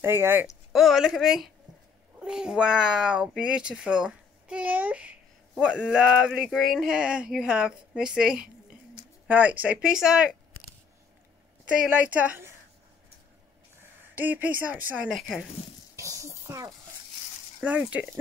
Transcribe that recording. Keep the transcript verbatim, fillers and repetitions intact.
There you go. Oh, look at me. Wow, beautiful. Blue. What lovely green hair you have, Missy. Right, say peace out. See you later. Do your peace out sign, Echo. Peace out. No, do,